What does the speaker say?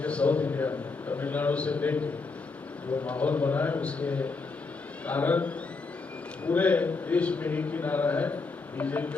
South India में तमिलनाडु से लेके जो माहौल बना है, उसके कारण पूरे देश में एक ही नारा है, बीजेपी।